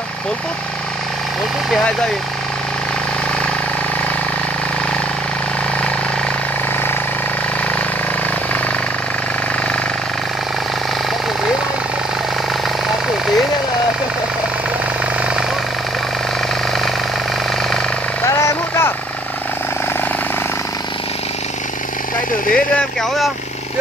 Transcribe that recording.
4 phút, 4 phút 12 giây. Thử tí, thử tí nên là đây đây em hút cho. Chạy thử tí đưa em kéo cho.